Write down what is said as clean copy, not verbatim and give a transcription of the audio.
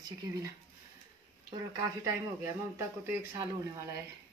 के बिना। और काफ़ी टाइम हो गया, ममता को तो 1 साल होने वाला है।